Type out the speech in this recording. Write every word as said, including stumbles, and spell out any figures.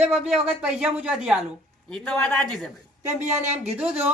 બે વખત પૈસા મૂચવાથી આલું. એ તો વાત સાચી છે ભાઈ. તે બિયાને એમ કીધું હતું.